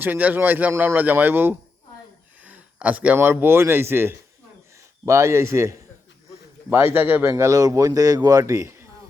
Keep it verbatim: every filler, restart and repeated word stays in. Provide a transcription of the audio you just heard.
সন্ধ্যার সময় আসলাম না আমরা জামাই বউ। আজকে আমার বোন আইছে, ভাই আইছে। ভাই থাকে বেঙ্গালোর, বোন থাকে গুয়াহাটি।